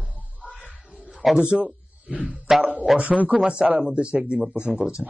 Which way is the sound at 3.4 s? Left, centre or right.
Right.